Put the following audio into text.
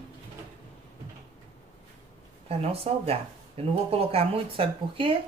Pra não salgar. Eu não vou colocar muito, sabe por quê?